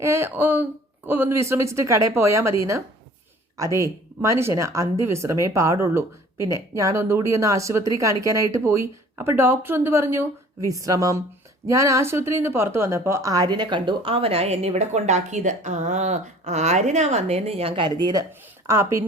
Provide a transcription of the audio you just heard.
ഒന്ന് വിശ്രമിച്ചിട്ട് കടയിൽ പോയാൽ മതിയെന്ന്. അതെ, മനുഷ്യന് അന്ത്യവിശ്രമേ പാടുള്ളൂ. പിന്നെ ഞാൻ ഒന്നുകൂടി ഒന്ന് ആശുപത്രി കാണിക്കാനായിട്ട് പോയി. അപ്പോൾ ഡോക്ടർ എന്ത് പറഞ്ഞു? വിശ്രമം. ഞാൻ ആശുപത്രിയിൽ നിന്ന് പുറത്ത് വന്നപ്പോൾ ആര്യനെ കണ്ടു. അവനാ എന്നെ ഇവിടെ കൊണ്ടാക്കിയത്. ആ ആര്യനാ വന്നേന്ന് ഞാൻ കരുതിയത്. പിന്നെ.